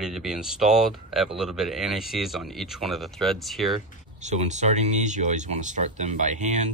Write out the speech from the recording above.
Ready to be installed. I have a little bit of antiseize on each one of the threads here. So when starting these, you always want to start them by hand.